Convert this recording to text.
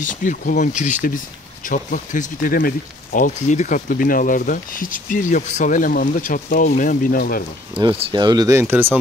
Hiçbir kolon kirişte biz çatlak tespit edemedik. 6-7 katlı binalarda hiçbir yapısal elemanda çatlağı olmayan binalar var. Evet, yani öyle de enteresan.